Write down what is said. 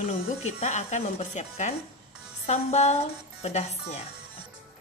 Menunggu, kita akan mempersiapkan sambal pedasnya.